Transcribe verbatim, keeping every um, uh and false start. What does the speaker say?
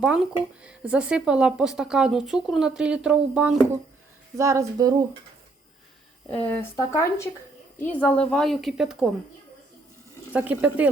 Банку, засипала по стакану цукру на трилітрову банку. Зараз беру е, стаканчик і заливаю кип'ятком. Закип'ятила.